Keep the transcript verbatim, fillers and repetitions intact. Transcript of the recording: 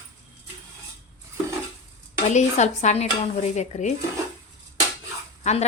ಒಲೆ ಸ್ವಲ್ಪ ಸಣ್ಣ ಇಟ್ಕೊಂಡು ಹುರಿಬೇಕ್ರಿ. ಅಂದ್ರೆ.